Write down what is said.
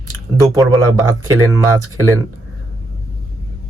দুপুরবেলা ভাত খেলেন, মাছ খেলেন।